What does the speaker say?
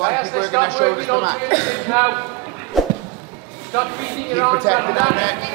Keep working their shoulders to the mat. Now. Start feeding your arms. Keep protecting that neck.